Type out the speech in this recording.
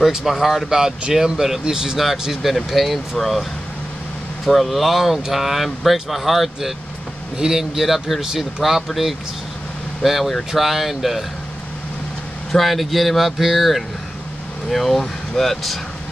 Breaks my heart about Jim, but at least he's not, because he's been in pain for a long time. Breaks my heart that he didn't get up here to see the property. Man, we were trying to get him up here, and you know, that's.